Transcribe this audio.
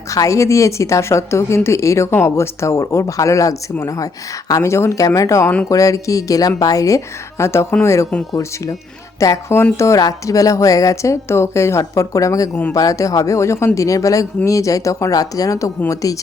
খাইয়ে দিয়েছি, তা সত্ত্বেও কিন্তু এইরকম অবস্থা ওর। ওর ভালো লাগছে মনে হয়। আমি যখন ক্যামেরাটা অন করে আর কি গেলাম বাইরে, তখনও এরকম করছিল। তো এখন তো রাত্রিবেলা হয়ে গেছে, তো ওকে ঝটপট করে আমাকে ঘুম পাড়াতে হবে। ও যখন দিনের বেলায় ঘুমিয়ে যায় তখন রাতে যেন তো ঘুমোতেই।